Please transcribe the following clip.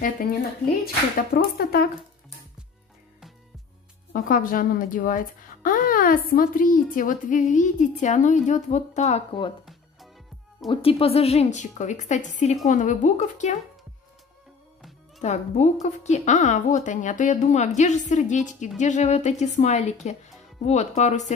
Это не наклеечка, это просто так. А как же оно надевается? А, смотрите, вот вы видите, оно идет вот так вот. Вот типа зажимчиков. И, кстати, силиконовые буковки. Так, буковки. А, вот они. А то я думаю, а где же сердечки, где же вот эти смайлики? Вот, пару